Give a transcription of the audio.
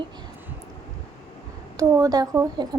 তো দেখো এখানে।